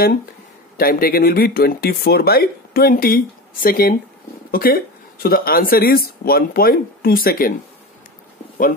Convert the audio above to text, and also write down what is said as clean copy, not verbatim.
Time taken will be 24 by 20 second. Okay, so the answer is 1.2 second.